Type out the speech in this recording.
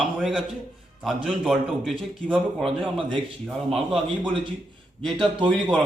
হয়ে গেছে, তার জন্য জলটা উঠেছে। কিভাবে করা যায় আমরা দেখছি। আর আমরা তো আগেই বলেছি যে এটা তৈরি করা।